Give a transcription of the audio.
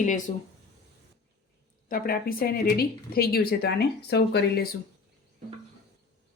લેશું. તો આપણે આ પીસાઈને રેડી થઈ ગયું છે, તો આને સર્વ કરી લેશું.